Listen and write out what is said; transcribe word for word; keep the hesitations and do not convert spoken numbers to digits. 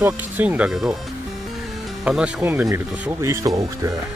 はきついんだけど、話し込んでみるとすごくいい人が多くて。